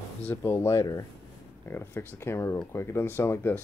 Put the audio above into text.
Zippo lighter. I gotta fix the camera real quick. It doesn't sound like this.